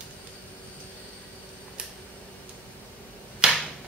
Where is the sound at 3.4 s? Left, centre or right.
Centre.